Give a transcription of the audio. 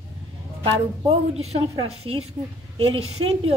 Para o povo de São Francisco, ele sempre